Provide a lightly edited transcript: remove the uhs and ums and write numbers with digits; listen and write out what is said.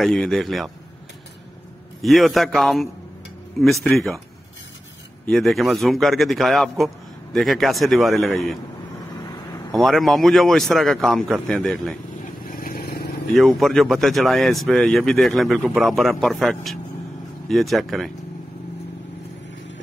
हुई, देख लें आप। ये होता है काम मिस्त्री का। ये देखें, मैं जूम करके दिखाया आपको, देखें कैसे दीवारें लगाई हुई हैं। हमारे मामू जो वो इस तरह का काम करते हैं, देख लें। ये ऊपर जो बत्ते चढ़ाए हैं इस पे, ये भी देख लें, बिल्कुल बराबर है, परफेक्ट। ये चेक करें।